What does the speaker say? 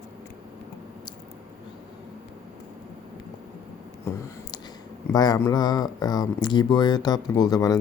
ভাই আমরা গিভওয়েটা আপনি বলতে পারেন।